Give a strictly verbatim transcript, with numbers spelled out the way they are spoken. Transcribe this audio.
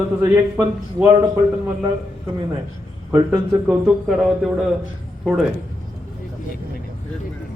तसं एक पण वॉर्ड फलटणमधला कमी नाही. फलटणचं कौतुक करावं तेवढं थोडं आहे.